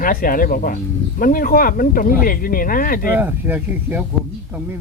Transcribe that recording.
หาเสียได้บอกว่า มันมีข้อมันต้องมีเลขอยู่นี่นะ เออเสือเขียวๆผมต้องมี